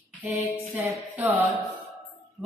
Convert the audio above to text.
Acceptor.